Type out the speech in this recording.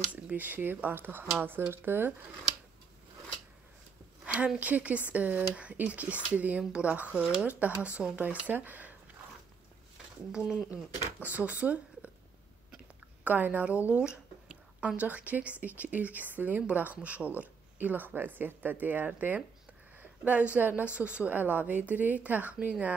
Bişib, artıq hazırdır. Həm keks ilk istiliyin buraxır, daha sonra isə bunun sosu qaynar olur. Ancaq keks ilk istiliyin buraxmış olur. İlıq vəziyyətdə deyərdim. Və üzərinə sosu əlavə edirik. Təxminən.